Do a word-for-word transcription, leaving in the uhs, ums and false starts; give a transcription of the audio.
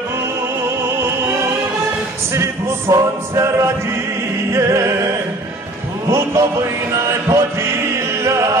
Світло сонця радіє, Буковина й Поділля.